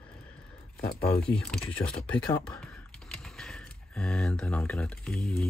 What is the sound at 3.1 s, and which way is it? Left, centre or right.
Speech, centre.